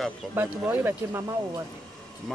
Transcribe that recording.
Bato baoyeba te mama oyo wapi.